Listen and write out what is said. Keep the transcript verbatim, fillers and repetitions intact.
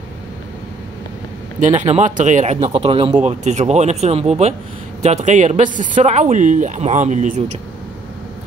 لأن إحنا ما تغير عندنا قطر الانبوبة بالتجربة، هو نفس الانبوبة، تتغير بس السرعة والمعامل اللزوجه.